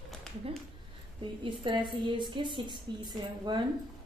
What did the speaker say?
ठीक है। तो इस तरह से ये इसके 6 पीस है, 1।